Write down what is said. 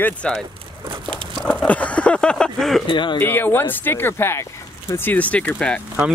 Good side. You get one sticker pack. Let's see the sticker pack.